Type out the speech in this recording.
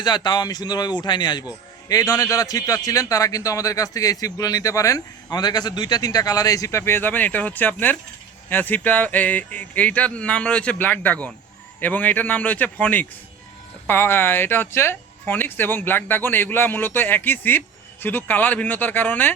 যায় তাও আমি সুন্দরভাবে উঠায় নিয়ে আসবো। এই ধরনের যারা ছিপ চাচ্ছিলেন তারা কিন্তু আমাদের কাছ থেকে এই ছিপগুলো নিতে পারেন। আমাদের কাছে দুইটা তিনটা কালারে এই ছিপটা পেয়ে যাবেন। এটা হচ্ছে আপনার ছিপটা, এইটার নাম রয়েছে ব্ল্যাক ড্রাগন এবং এইটার নাম রয়েছে ফনিক্স। এটা হচ্ছে ফনিক্স এবং ব্ল্যাক ড্রাগন, এগুলা মূলত একই ছিপ, শুধু কালার ভিন্নতার কারণে।